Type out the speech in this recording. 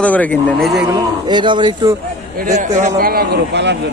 কত করে কিনলেন? এই যে এগুলো, এটা আবার একটু দেখতে ভালো।